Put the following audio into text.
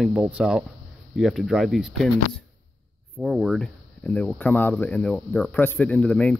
Bolts out, you have to drive these pins forward and they will come out of it, and they're press fit into the main.